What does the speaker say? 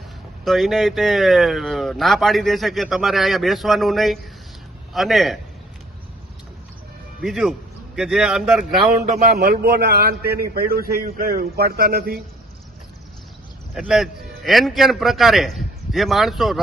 તો એને તે ના પાડી દેશે કે તમારે અહીંયા બેસવાનું નહીં. અને બીજું કે જે અંદર ગ્રાઉન્ડમાં મલબોના આન તેની પડ્યું છે એ કઈ ઉપાડતા નથી. એટલે એન can પ્રકારે જે માણસો.